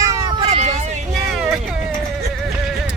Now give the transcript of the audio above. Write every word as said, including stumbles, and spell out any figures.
પરબ જશું.